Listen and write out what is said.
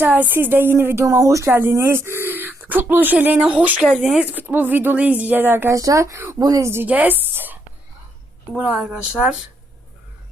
Siz de yeni videoma hoş geldiniz. Futbol şeylerine hoş geldiniz. Futbol videoları izleyeceğiz arkadaşlar. Bunu izleyeceğiz. Bunu arkadaşlar.